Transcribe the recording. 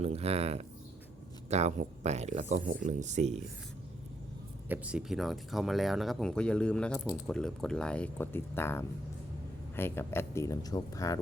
915 968 แล้วก็ 614 FC พี่น้องที่เข้ามาแล้วนะครับผมก็อย่าลืมนะครับผมกด love กดไลค์กดติดตาม ให้กับแอดตีนำโชคพา